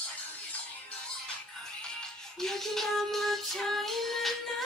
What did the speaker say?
여기 남아져 있는.